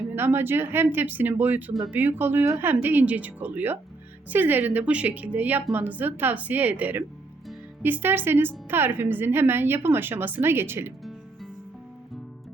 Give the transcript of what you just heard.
Amacı hem tepsinin boyutunda büyük oluyor hem de incecik oluyor. Sizlerin de bu şekilde yapmanızı tavsiye ederim. İsterseniz tarifimizin hemen yapım aşamasına geçelim.